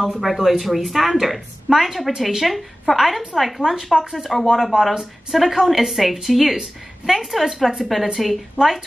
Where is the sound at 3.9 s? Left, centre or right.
Right.